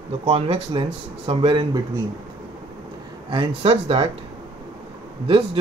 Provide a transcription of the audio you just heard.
the convex lens somewhere in between, and such that this